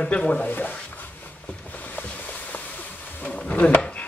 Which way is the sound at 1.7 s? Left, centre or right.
Left.